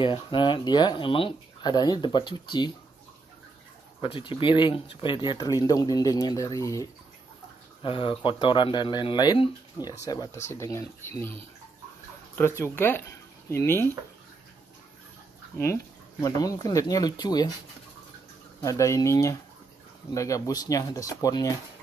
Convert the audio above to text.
Ya, nah dia emang adanya di tempat cuci piring, supaya dia terlindung dindingnya dari kotoran dan lain-lain. Ya, saya batasi dengan ini. Terus juga ini, teman-teman mungkin lihatnya lucu ya, ada ininya, ada gabusnya, ada sponnya.